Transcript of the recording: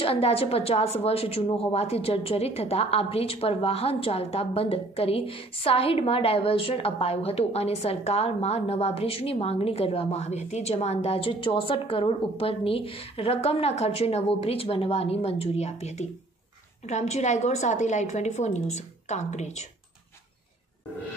અંદાજે 50 વર્ષ જૂનો હોવાથી જર્જરિત થતા આ બ્રિજ પર વાહન ચાલતા બંધ કરી સાઈડમાં ડાયવર્ઝન અપાયું હતું અને સરકારમાં નવા બ્રિજની માંગણી કરવામાં આવી હતી, જેમાં અંદાજે 64 કરોડ ઉપરની રકમના ખર્ચે નવો બ્રિજ બનવાની મંજૂરી આપી હતી. રામજી રાયગોર સાથે લાઈવ 24 ન્યૂઝ, કાંકરેજ.